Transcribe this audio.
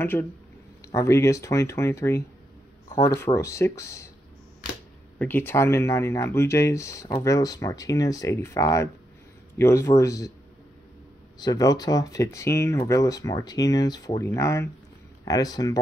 100. Rodriguez 2023. Carter 406. Ricky Tideman 99 Blue Jays. Orvelis Martinez 85. Yosver Zavelta 15. Orvelis Martinez 49. Addison